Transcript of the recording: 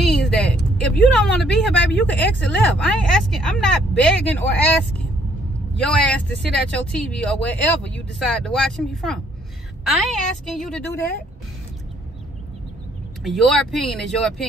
Means that if you don't want to be here, baby, you can exit left. I ain't asking. I'm not begging or asking your ass to sit at your TV or wherever you decide to watch me from. I ain't asking you to do that. Your opinion is your opinion.